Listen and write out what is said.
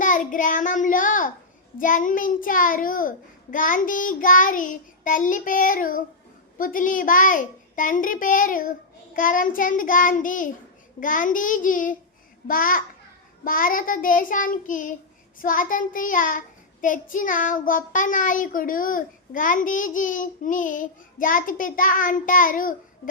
గ్రామంలో జన్మించారు. గాంధీ గారి తల్లి పేరు పుత్లీబాయ్, తండ్రి పేరు కరంచంద్ గాంధీ. గాంధీజీ భారతదేశానికి స్వాతంత్ర్య తెచ్చిన గొప్ప నాయకుడు. గాంధీజీని జాతిపిత అంటారు.